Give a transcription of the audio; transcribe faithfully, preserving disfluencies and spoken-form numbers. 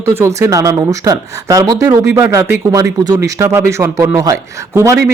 চলছে নানান অনুষ্ঠান। তার মধ্যে রবিবার রাতে কুমারী পুজো নিষ্ঠাভাবে সম্পন্ন হয়। কুমারী।